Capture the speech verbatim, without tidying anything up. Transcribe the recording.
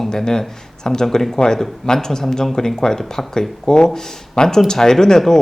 되는 삼정 그린코아 에듀, 만촌 삼정 그린코아 에듀파크 있고, 만촌 자이른에도.